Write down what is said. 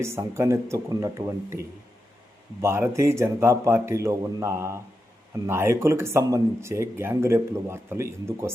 సంకనెత్తుకున్నటువంటి భారతీయ జనతా పార్టీలో ఉన్న నాయకులకు సంబంధించే గ్యాంగ్ రేపుల వార్తలు ఎందుకు?